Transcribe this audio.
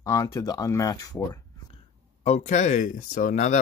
On to the Unmatched 4. Okay, so now that